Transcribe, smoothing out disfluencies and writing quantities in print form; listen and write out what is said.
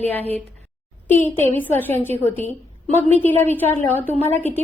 आहेत. ती 23 वर्षांची होती. मग मी तिला विचारलं, तुम्हाला किती